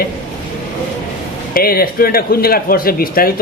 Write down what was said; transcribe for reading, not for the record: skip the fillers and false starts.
এই রেস্টুরেন্টটা কোন জায়গাত পড়ছে বিস্তারিত।